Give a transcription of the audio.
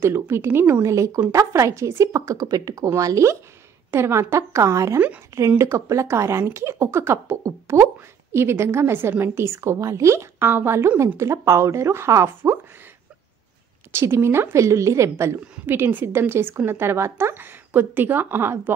వీటిని నూనె లేకుండా ఫ్రై చేసి పక్కకు పెట్టుకోవాలి. తర్వాత కారం, 2 కప్పుల కారానికి 1 కప్పు ఉప్పు, ఈ విధంగా మెజర్మెంట్ తీసుకోవాలి. ఆవాలు మెంతుల పౌడరు హాఫ్, చిదిమిన వెల్లుల్లి రెబ్బలు. వీటిని సిద్ధం చేసుకున్న తర్వాత కొద్దిగా